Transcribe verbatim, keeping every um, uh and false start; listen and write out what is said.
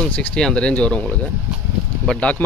Sixty அந்த range வரும் உங்களுக்கு. But document.